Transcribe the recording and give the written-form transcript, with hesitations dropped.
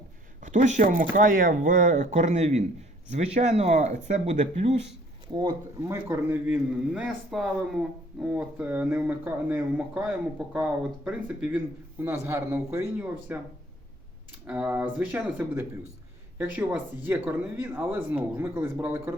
Хто ще вмокає в корневін? Звичайно, це буде плюс. От, ми корневін не ставимо, от, не вмикаємо поки. От, в принципі, він у нас гарно укорінювався. Звичайно, це буде плюс. Якщо у вас є корневін, але знову ж ми колись брали корневін.